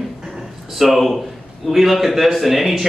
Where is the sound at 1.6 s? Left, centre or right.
Centre.